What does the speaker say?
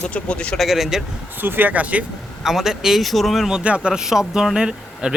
সর্বোচ্চ 2500 টাকা রেঞ্জের সুফিয়া কাশিফ। আমাদের এই শোরুমের মধ্যে আপনারা সব ধরনের।